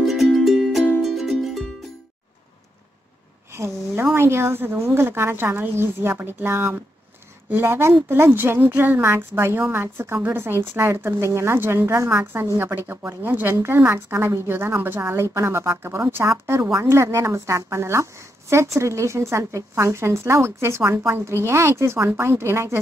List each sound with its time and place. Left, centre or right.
0.0 s music: centre
3.5 s a sound: right
4.1 s a woman's voice: right
12.1 s a woman's voice: right